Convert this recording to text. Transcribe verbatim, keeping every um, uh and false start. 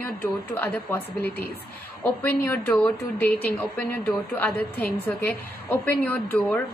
Your door to other possibilities, open your door to dating, open your door to other things, okay? Open your door.